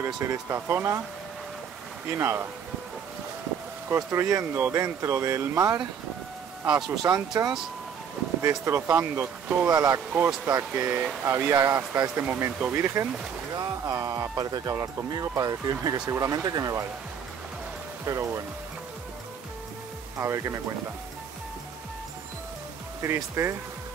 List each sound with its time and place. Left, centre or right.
0.0 s speech: right
2.0 s speech: right
3.9 s speech: right
7.0 s speech: right
8.4 s speech: right
9.7 s speech: right
9.9 s speech: right
13.6 s speech: right
18.0 s speech: right
20.2 s speech: right
23.4 s speech: right